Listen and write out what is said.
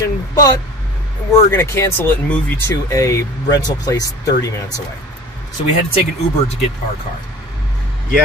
But we're going to cancel it and move you to a rental place 30 minutes away. So we had to take an Uber to get our car. Yeah.